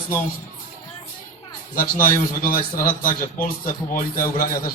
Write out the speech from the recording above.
Zaczynają już wyglądać strażacy także w Polsce. Powoli te ubrania też.